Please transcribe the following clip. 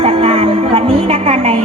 จัดงานวันนี้นะคะใน